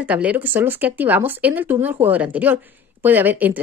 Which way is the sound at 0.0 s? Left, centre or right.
Centre.